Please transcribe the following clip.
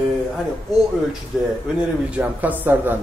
Hani o ölçüde önerebileceğim kaslardan.